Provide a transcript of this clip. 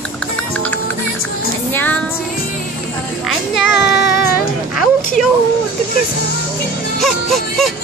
안녕. 안녕. 아우, 귀여워. 어떡해.